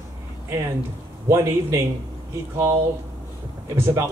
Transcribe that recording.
And one evening he called, it was about